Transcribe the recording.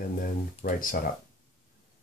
And then write setup.